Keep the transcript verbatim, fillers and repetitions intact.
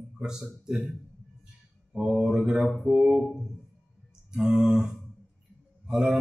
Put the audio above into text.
कर सकते हैं। और अगर आपको अलार्म।